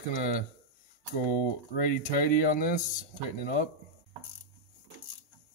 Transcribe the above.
Gonna go righty tighty on this, tighten it up.